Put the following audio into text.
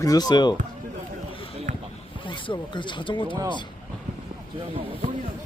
늦었어요? 버스가 막 그래서 자전거 타고 왔어.